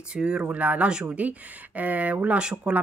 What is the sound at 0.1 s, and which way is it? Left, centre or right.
Speech, centre.